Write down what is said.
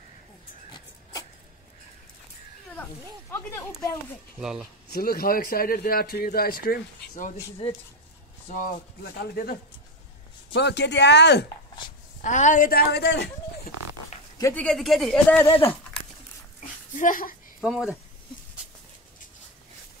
ल ल। So look how excited they are to eat the ice cream. So this is it. So कालो दे त। So केटी आऊ। आ यता आऊ, यता। केटी केटी केटी यता यता यता। Come over.